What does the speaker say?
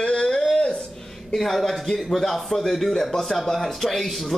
Anyhow, about to get it without further ado, that bust out behind the straight.